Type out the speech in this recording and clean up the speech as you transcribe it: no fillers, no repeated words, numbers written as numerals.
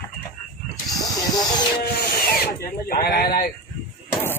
Đây đây đây.